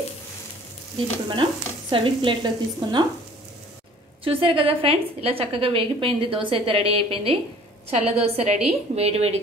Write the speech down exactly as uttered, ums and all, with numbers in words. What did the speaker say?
దీన్ని ఇప్పుడు మనం సర్వింగ్ ప్లేట్లో తీసుకుందాం. చూసారు కదా ఫ్రెండ్స్, ఇలా చక్కగా వేగిపోయింది. దోశ అయితే రెడీ అయిపోయింది. చల్ల దోశ రెడీ, వేడి వేడి.